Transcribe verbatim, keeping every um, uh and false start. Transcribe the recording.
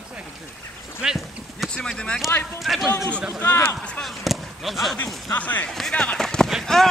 Nie trzymaj, Dymek. Dobrze. Dawaj.